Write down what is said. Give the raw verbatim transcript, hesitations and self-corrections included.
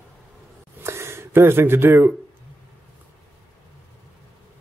The next thing to do